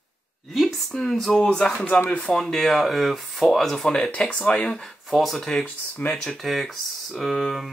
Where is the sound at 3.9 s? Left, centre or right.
Centre.